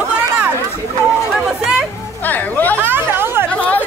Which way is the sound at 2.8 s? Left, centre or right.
Right.